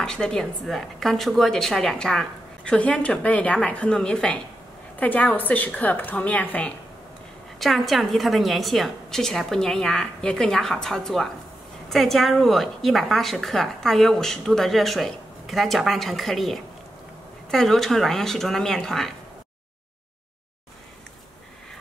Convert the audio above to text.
好吃的饼子，刚出锅就吃了2张。首先准备200克糯米粉，再加入40克普通面粉，这样降低它的粘性，吃起来不粘牙，也更加好操作。再加入180克，大约50度的热水，给它搅拌成颗粒，再揉成软硬适中的面团。